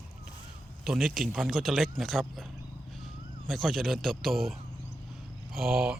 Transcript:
ตัวนี้กิ่งพันธุ์ก็จะเล็กนะครับ ไม่ค่อยจะเดินเติบโต พอ